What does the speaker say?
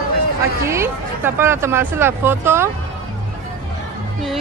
Aquí está para tomarse la foto. Miren.